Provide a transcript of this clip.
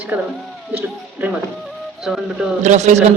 ಚಿಕ್ಕದಲ್ಲ, ಇಷ್ಟು ಟ್ರಿಮ್ ಅದು. ಸೊ ಬಂದ್ಬಿಟ್ಟು ಇದರ ಪ್ರೈಸ್ ಬಂದು.